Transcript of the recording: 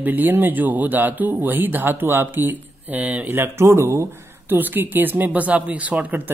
विलयन में जो हो धातु, वही धातु आपकी इलेक्ट्रोड हो, तो उसके केस में बस आपको एक शॉर्टकट।